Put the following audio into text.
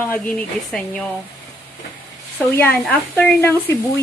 Mga ginigisa nyo. So, yan. After ng sibuyas,